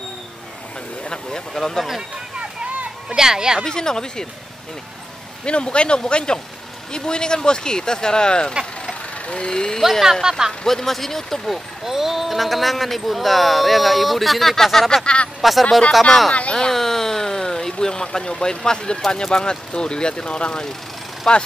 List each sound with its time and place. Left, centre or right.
1.0 s speech: centre
2.3 s a sound: right
3.2 s speech: centre
3.6 s speech: centre
5.4 s speech: left
10.3 s speech: centre
10.6 s speech: centre
11.8 s speech: centre
15.4 s speech: centre
16.3 s speech: left
16.7 s a sound: centre
18.9 s speech: centre